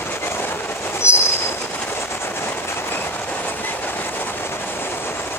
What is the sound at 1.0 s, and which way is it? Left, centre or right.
Vehicle, left.